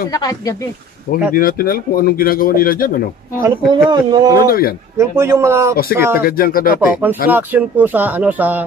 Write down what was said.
Sila kahit gabi. Oh, hindi natin alam kung anong ginagawa nila dyan, ano? Ano po yun? Mga, Ano daw yan? Yun po yung mga O sige, taga dyan ka dati. Opo, construction po sa ano sa.